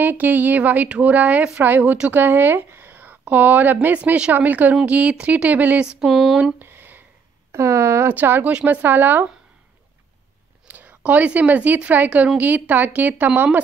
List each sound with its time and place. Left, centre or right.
0.0 s a woman's voice: right
5.9 s a sound: centre
6.6 s a sound: right
7.5 s speech: right
8.1 s speech: right
8.5 s a woman's voice: right
10.7 s a woman's voice: right